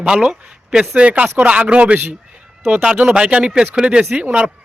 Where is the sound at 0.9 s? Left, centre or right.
Right.